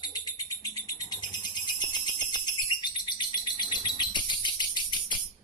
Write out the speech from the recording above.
(no speech)